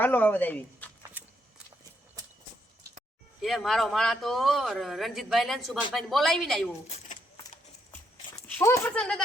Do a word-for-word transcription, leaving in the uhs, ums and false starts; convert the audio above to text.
હાલો હવે આવી. એ મારો માણા તો રણજીતભાઈ ને સુભાષભાઈ ને બોલાવીને આવ્યો. હું પ્રસન્ન દાદા.